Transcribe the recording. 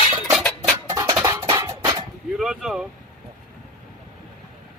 ఈరోజు.